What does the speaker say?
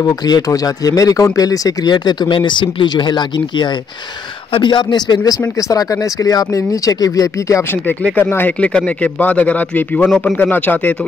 वो क्रिएट हो जाती है। मेरे अकाउंट पहले से क्रिएट है तो मैंने सिंपली जो है लॉगिन किया है। अभी आपने इस पर इन्वेस्टमेंट किस तरह करना है, इसके लिए आपने नीचे के VIP के ऑप्शन पे क्लिक करना है। क्लिक करने के बाद अगर आप VIP 1 open करना चाहते हैं तो